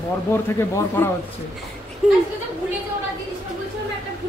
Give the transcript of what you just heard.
বর্বর থেকে বর করা হচ্ছে। ভুলে।